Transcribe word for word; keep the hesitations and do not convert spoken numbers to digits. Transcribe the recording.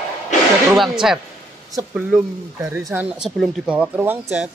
Ruang Jadi gini, cat. Sebelum dari sana, sebelum dibawa ke ruang cat.